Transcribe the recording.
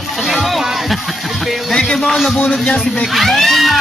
Becky Mo, nabunot niya si Becky Mo.